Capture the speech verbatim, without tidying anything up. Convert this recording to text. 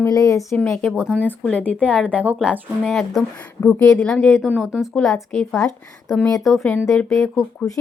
মিলে এসেছি মেয়েকে প্রথম দিন স্কুলে দিতে। আর দেখো ক্লাসরুমে একদম ঢুকিয়ে দিলাম, যেহেতু নতুন স্কুল আজকেই ফার্স্ট, তো মেয়ে তো ফ্রেন্ডদের পেয়ে খুব খুশি।